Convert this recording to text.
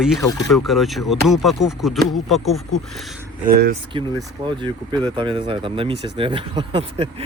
Поїхав, купив, коротше, одну упаковку, другу упаковку. Скинули з Клаудією, купили там, я не знаю, там на місяць, мабуть.